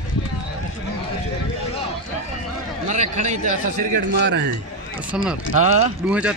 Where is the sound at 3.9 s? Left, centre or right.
Right.